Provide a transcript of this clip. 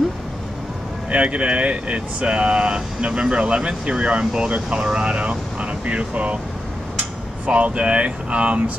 Yeah, g'day. It's November 11th. Here we are in Boulder, Colorado on a beautiful fall day. So